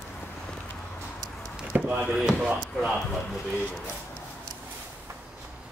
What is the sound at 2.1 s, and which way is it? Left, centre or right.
Speech, centre.